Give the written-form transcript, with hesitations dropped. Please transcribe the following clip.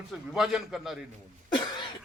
विभाजन करणारी निवडणूक.